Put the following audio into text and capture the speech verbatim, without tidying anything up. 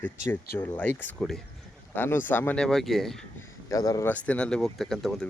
ಹೆಚ್ಚು ಹೆಚ್ಚು ಲೈಕ್ಸ್ ಕೊಡಿ. ನಾನು ಸಾಮಾನ್ಯವಾಗಿ ಯಾವ್ದಾದ್ರು ರಸ್ತೆಯಲ್ಲಿ ಹೋಗ್ತಕ್ಕಂಥ ಒಂದು.